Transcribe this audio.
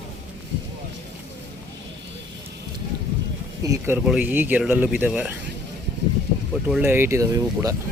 ಈ ಕರುಗಳು ಈಗ ಎರಡಲ್ಲೂ ಬಿದ್ದಾವೆ, ಬಟ್ ಒಳ್ಳೆ ಹೈಟ್ ಇದ್ದಾವೆ ಇವು ಕೂಡ.